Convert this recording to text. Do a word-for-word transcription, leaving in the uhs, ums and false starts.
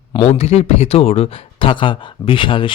মন্দিরের ভেতর থাকা বিশাল।